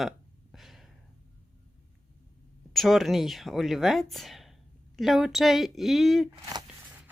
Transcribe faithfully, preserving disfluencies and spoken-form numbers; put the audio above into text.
Чорний олівець для очей і.